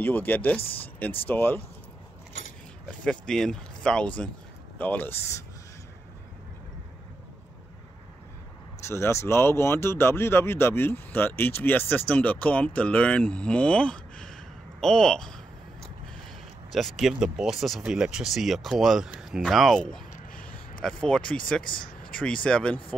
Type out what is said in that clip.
You will get this installed at $15,000. So just log on to www.hbssystem.com to learn more, or just give the bosses of electricity a call now at 436-3744.